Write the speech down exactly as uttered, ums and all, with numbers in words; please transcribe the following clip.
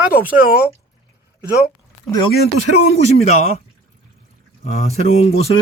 하나도 없어요. 그죠? 근데 여기는 또 새로운 곳입니다. 아, 새로운 곳을.